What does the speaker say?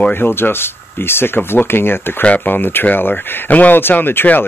Or he'll just be sick of looking at the crap on the trailer. And while it's on the trailer,